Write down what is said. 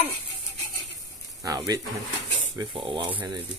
Ah, wait, can wait for a while, can already.